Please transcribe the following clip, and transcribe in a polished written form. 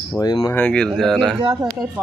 वही महा गिर जा रहा है।